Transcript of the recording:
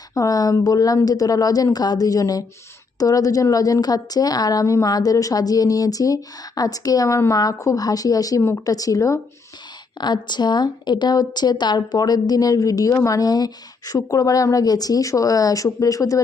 বললাম যে তোরা লজেন খা দুজনে। তোরা দুজন লজেন খাচ্ছে আর আমি মাদেরও সাজিয়ে নিয়েছি। আজকে আমার মা খুব হাসি হাসি মুখটা ছিল। আচ্ছা, এটা হচ্ছে তার পরের দিনের ভিডিও, মানে শুক্রবারে আমরা গেছি, বৃহস্পতিবার।